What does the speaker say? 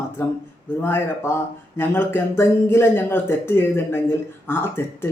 മാത്രം ഗുരുവായൂരപ്പ, ഞങ്ങൾക്ക് എന്തെങ്കിലും ഞങ്ങൾ തെറ്റ് ചെയ്തിട്ടുണ്ടെങ്കിൽ ആ തെറ്റ്.